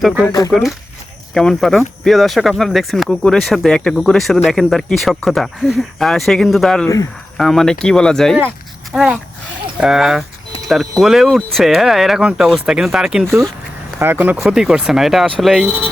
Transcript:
তো কুকুর কেমন পারো? প্রিয় দর্শক, আপনারা দেখছেন কুকুরের সাথে, একটা কুকুরের সাথে দেখেন তার কি সখ্যতা। সে কিন্তু তার মানে কি বলা যায়, তার কোলে উঠছে, হ্যাঁ, এরকম একটা অবস্থা, কিন্তু তার কিন্তু কোনো ক্ষতি করছে না। এটা আসলেই।